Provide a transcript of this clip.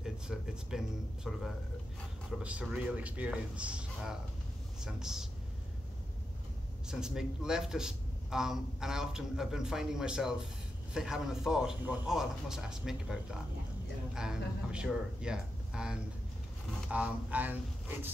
It's been sort of a surreal experience since Mick left us, and I often have been finding myself having a thought and going, oh, I must ask Mick about that. Yeah. And I'm sure, yeah, and it's.